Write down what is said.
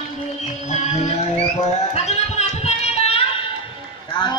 Alhamdulillah. Alhamdulillah ya, Po ya. Kagak ngapa-ngapa Bang ya, Bang?